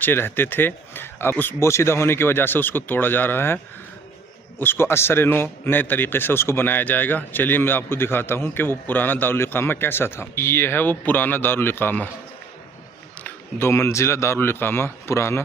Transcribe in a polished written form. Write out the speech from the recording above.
रहते थे। अब उस बोसीदा होने की वजह से उसको तोड़ा जा रहा है, उसको असर नो नए तरीके से उसको बनाया जाएगा। चलिए मैं आपको दिखाता हूँ कि वो पुराना दारुल इक़ामा कैसा था। ये है वो पुराना दारुल इक़ामा, दो मंजिला दारुल इक़ामा पुराना।